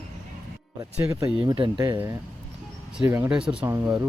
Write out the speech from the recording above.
ప్రత్యేకత ఏమిటంటే శ్రీ వెంకటేశ్వర స్వామి వారు.